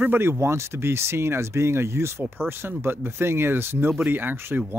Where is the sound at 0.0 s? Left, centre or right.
Right.